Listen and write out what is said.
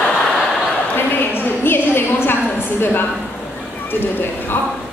他应该也是，你也是雷光夏粉丝对吧？对对对，好。